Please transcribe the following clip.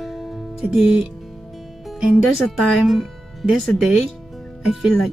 Jadi, and there's a time, there's a day I feel like.